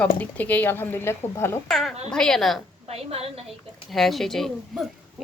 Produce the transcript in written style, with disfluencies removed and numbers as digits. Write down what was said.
সব দিক থেকেই আলহামদুলিল্লাহ খুব ভালো। ভাইয়া না, হ্যাঁ সেটাই।